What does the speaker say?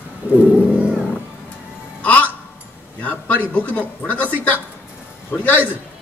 あ、やっぱり僕もお腹すいた。とりあえず。